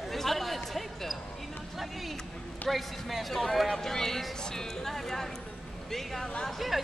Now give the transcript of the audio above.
How did it take that? Let me grace this man's photo album, 3, 2. Yeah.